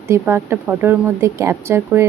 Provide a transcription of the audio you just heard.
বা একটা ফটোর মধ্যে ক্যাপচার করে।